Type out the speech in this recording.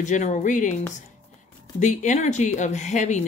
General readings, the energy of heaviness.